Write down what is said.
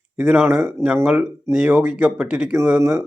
ഇതിനാണ് ഞങ്ങൾ നിയോഗിക്കപ്പെട്ടിരിക്കുന്നതെന്ന്.